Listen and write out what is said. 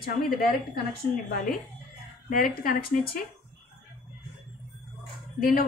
ఇచ్చాము. ఇది direct connection ఇవ్వాలి. డైరెక్ట్ కనెక్షన్ ఇచ్చి దీనిలో.